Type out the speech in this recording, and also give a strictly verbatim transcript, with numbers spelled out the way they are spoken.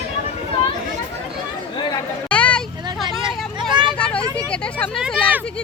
এই সবাই আমরা এই জায়গায় রয়েছি, গেটের সামনে চলে আসছি।